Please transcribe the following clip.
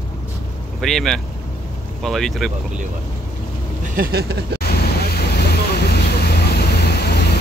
Время половить рыбку.